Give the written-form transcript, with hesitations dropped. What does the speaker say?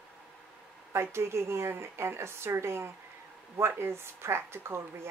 By digging in and asserting what is practical reality.